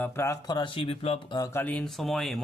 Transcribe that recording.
প্রাক ফরাসি বিপ্লবকালীন সময়ে।